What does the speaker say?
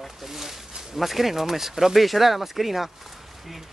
Mascherina ho messo. Robby, ce l'hai la mascherina? Sì.